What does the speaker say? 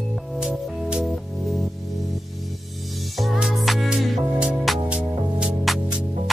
(no speech)